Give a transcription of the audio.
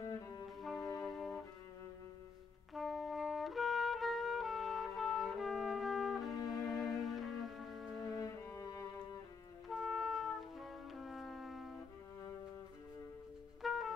(no speech)